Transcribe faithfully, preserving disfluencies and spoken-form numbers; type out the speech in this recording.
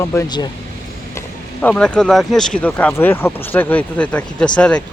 Będzie. O, mleko dla Agnieszki do kawy. Oprócz tego i tutaj taki deserek.